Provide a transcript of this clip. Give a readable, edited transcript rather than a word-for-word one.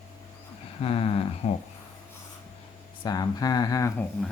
56 3556นะ